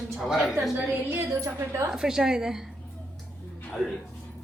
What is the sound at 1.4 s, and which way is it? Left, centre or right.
Speech, right.